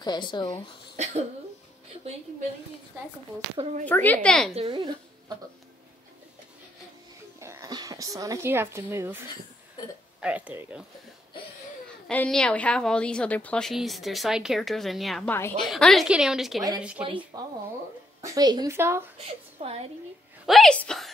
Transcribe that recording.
Okay, so. Well, you can really see the Staxables. Put them right there. Forget them. Sonic, you have to move. Alright, there you go. And yeah, we have all these other plushies, their side characters, and yeah, bye. I'm just kidding, I'm just kidding, I'm just kidding. Fall? Wait, who fell? Spidey. Wait, Spidey!